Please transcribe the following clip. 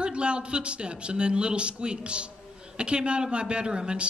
Heard loud footsteps and then little squeaks. I came out of my bedroom and